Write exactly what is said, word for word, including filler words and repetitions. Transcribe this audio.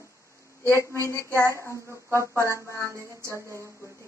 एक महीने क्या है, हम लोग कब प्लान बना लेंगे, चल जाएंगे, कोई।